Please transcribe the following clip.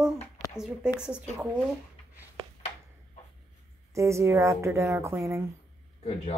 Is your big sister cool? Daisy, you're after dinner cleaning. Good job.